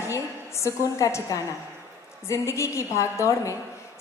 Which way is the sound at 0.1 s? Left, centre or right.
Left.